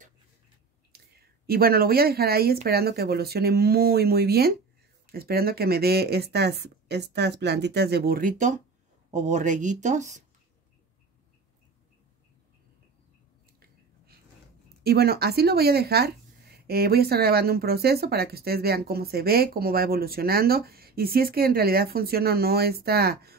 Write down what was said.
Y bueno, lo voy a dejar ahí esperando que evolucione muy, muy bien. Esperando que me dé estas plantitas de burrito o borreguitos. Y bueno, así lo voy a dejar. Voy a estar grabando un proceso para que ustedes vean cómo se ve, cómo va evolucionando y si es que en realidad funciona o no esta